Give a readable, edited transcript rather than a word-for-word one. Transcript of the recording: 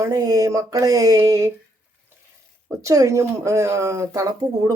ആണേ മക്കളെ. ഉച്ച കഴിഞ്ഞും തണുപ്പ് കൂടും.